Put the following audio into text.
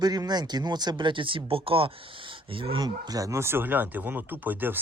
Рівненький, ну оце, блядь, оці бока. І, ну, блядь, ну все, гляньте, воно тупо йде.